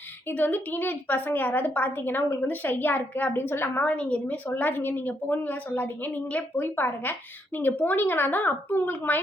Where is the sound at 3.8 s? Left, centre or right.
Left.